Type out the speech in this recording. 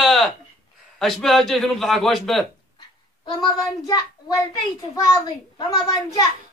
أشبه جيت نضحك واشبه. رمضان جاء والبيت فاضي، رمضان جاء.